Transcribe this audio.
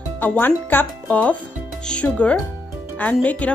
A 1 cup of sugar and make it a